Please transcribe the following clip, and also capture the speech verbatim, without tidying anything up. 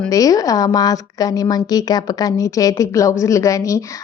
ఉంది. మాస్క్ కానీ, monkey cap కానీ, చేతికి గ్లౌజులు కానీ.